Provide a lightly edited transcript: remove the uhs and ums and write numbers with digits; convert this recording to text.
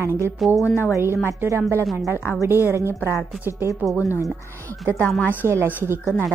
ആണെങ്കിൽ പോകുന്ന വഴിയിൽ മറ്റൊരമ്പലം കണ്ടാൽ അവിടെ ഇറങ്ങി പ്രാർത്ഥിച്ചിട്ടേ പോകുന്നുവെന്ന്. ഇത് തമാശയല്ല, ശരിക്കും.